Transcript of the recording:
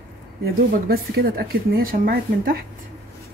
يا دوبك بس كده اتاكد ان هي شمعت من تحت.